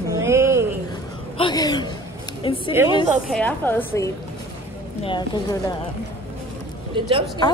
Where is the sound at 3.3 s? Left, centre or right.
Centre.